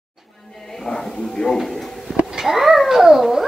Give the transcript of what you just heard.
Monday. Oh.